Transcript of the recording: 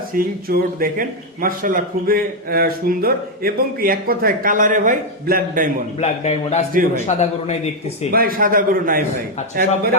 সিং চোট দেখেন মাশাআল্লাহ খুবই সুন্দর এবং কি এক কথায় কালারে ভাই black diamond. Black diamond. আজকে কোনো সাদা গরু নাই দেখতেছি। ভাই সাদা গরু নাই ভাই। আচ্ছা, সব একবারে।